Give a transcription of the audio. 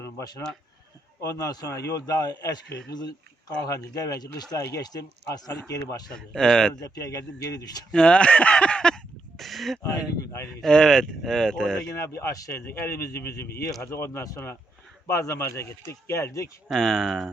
Başına. Ondan sonra yol daha Eskiköy, Kızıl Kalkancı, Deveci, Kışla'ya geçtim. Hastalık geri başladı. Evet. Kışla'nın tepeye geldim, geri düştüm. Aynı gün, aynı gün. Evet. Orada yine bir aşağı indik. Elimizi yüzümüzü yıkadık. Ondan sonra bazlamaca gittik, geldik. Ha.